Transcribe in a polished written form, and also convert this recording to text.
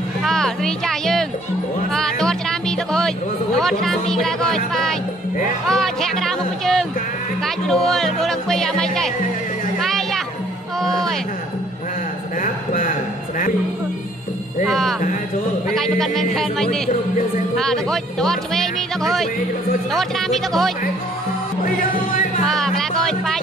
អស្រីចាស់យើង អទាត់ឆ្ដាមពីទឹកហួយ ទាត់ឆ្ដាមពីកន្លែងកអស្ប៉ាញ អូ ឆែកក្តៅមកមួយជើង កាច់ដួល ដួលឡើងពីអាម៉េចចេះ អាយ៉ា អូយ បាទ ស្ដាប់ បាទ ស្ដាប់ អកាច់ប្រកិនមែនមែនមិញនេះ អតកហួយទាត់ឆ្វេងពីទឹកហួយ ទាត់ឆ្ដាមពីទឹកហួយ អកន្លែងកអស្ប៉ាញ។